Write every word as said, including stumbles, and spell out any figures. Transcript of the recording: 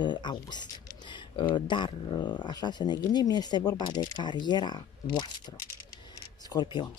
august. Dar, așa să ne gândim, este vorba de cariera voastră, Scorpion.